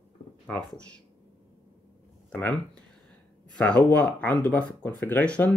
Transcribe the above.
معرفوش. تمام. فهو عنده بقى في ال configuration.